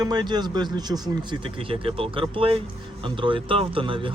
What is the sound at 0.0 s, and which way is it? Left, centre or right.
Speech, centre.